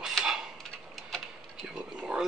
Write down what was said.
Give a little bit more of